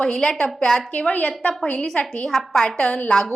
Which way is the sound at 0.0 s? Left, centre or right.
Centre.